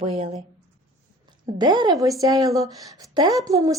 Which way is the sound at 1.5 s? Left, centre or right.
Centre.